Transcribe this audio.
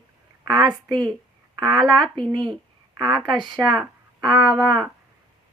ఆస్తి, ఆలాపిని, ఆకర్ష, ఆవా.